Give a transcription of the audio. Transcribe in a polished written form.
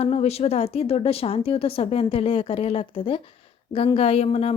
ಅನ್ನು ವಿಶ್ವದ ಅತಿ ದೊಡ್ಡ ಶಾಂತಿಯುತ ಸಭೆ ಅಂತೇಳಿ ಕರೆಯಲಾಗ್ತದೆ. ಗಂಗಾ, ಯಮುನಾ.